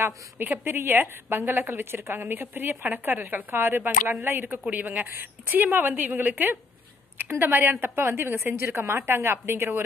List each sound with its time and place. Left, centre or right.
0.0 s a woman's voice: right